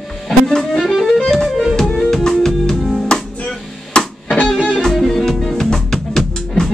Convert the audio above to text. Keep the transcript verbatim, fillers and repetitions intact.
Two.